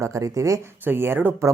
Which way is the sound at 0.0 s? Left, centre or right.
Right.